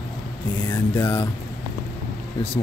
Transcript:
And there's some